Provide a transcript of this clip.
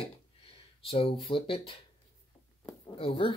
So flip it over.